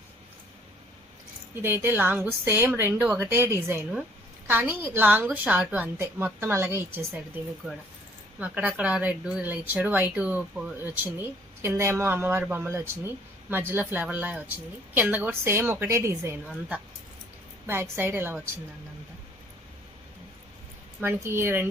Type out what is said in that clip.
ఇదైతే long, same రెండు ఒకటే డిజైను, కానీ లాంగ్ షార్ట్ అంతే, మొత్తం అలాగే ఇచ్చేసాడు. దీనికి కూడా అక్కడక్కడ రెడ్ ఇలా ఇచ్చాడు, వైట్ వచ్చింది, కింద ఏమో అమ్మవారి బొమ్మలు వచ్చింది, మధ్యలో ఫ్లవర్ లా వచ్చింది, కింద కూడా సేమ్ ఒకటే డిజైన్ అంతా. బ్యాక్ సైడ్ ఇలా వచ్చిందండి అంతా. మనకి రెండు.